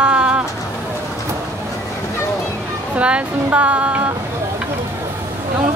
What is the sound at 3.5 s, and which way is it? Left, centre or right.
Music, centre.